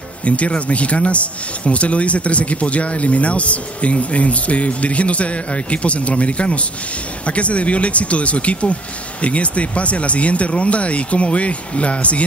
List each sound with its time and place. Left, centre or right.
0.2 s speech: left